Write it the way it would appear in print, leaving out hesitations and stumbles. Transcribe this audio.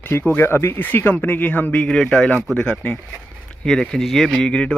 ठीक हो गया। अभी इसी कंपनी की हम B grade tile आपको दिखाते हैं। ये देखें जी, ये बी ग्रेड।